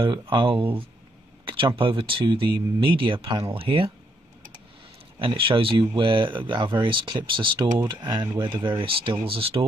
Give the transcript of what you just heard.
I'll jump over to the media panel here, and it shows you where our various clips are stored and where the various stills are stored.